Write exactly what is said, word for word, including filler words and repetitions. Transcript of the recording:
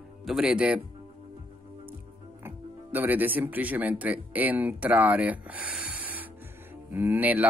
Dovrete, dovrete semplicemente entrare nella